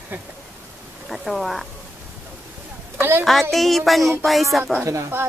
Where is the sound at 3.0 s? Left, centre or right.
Right.